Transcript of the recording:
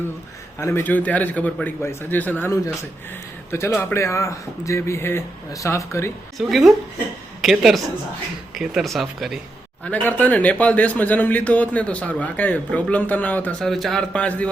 આને મેં જોયું ત્યારે જ ખબર પડી કે ભાઈ, સજેશન આનું જ હશે. તો ચલો, આપણે આ જે બી હે સાફ કરી. શું કીધું? ખેતર, ખેતર સાફ કરી. આના કરતાં ને નેપાળ દેશમાં જન્મ લીધો હોત ને તો સારું. આ કાંઈ પ્રોબ્લેમ તો ના હોત. સારું, 4-5 દિવસ.